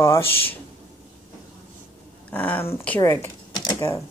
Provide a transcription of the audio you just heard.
Wash Keurig, like a